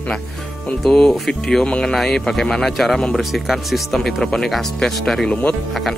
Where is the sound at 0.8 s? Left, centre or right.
Centre.